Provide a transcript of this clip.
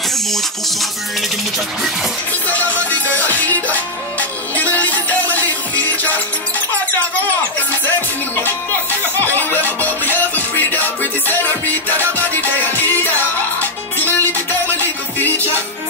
Tell me which pussy will really give me chat. Me say that body they a leader. Give me little time a little feature. Bad dog, go on. It's sexy me. Anywhere about me ever free, that pretty senorita, that body they a leader. Give me little time a little feature.